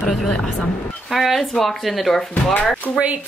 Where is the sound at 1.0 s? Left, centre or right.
Centre.